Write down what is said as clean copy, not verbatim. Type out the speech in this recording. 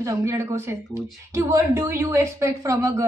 चाहूंगी लड़कों से। पूछ। कि what do you expect from a girl?